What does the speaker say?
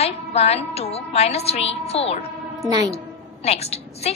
5, 1, 2, minus 3, 4. 9. Next, 6.